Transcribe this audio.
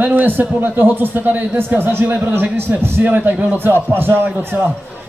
Jmenuje se podle toho, co jste tady dneska zažili, protože když jsme přijeli, tak byl docela pařák, docela.